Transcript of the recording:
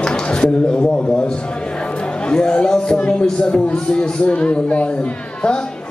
It's been a little while, guys. Yeah, last time when we said we'll see you soon, we were lying. Huh?